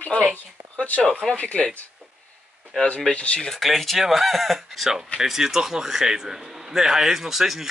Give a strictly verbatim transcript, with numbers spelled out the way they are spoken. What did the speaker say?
Je kleedje. Oh, goed zo, ga maar op je kleed. Ja, dat is een beetje een zielig kleedje, maar... Zo, heeft hij het toch nog gegeten? Nee, hij heeft nog steeds niet